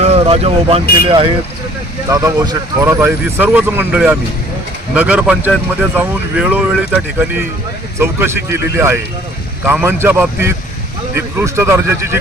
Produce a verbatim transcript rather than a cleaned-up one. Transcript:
राजाभाऊ बाणखेले आहेत, दादाभाऊ शेठ थोरात आहेत, ही सर्वच मंडळी आम्ही नगरपंचायतमध्ये जाऊन वेळोवेळी त्या ठिकाणी चौकशी केलेली आहे. कामांच्या बाबतीत निकृष्ट दर्जाची जी.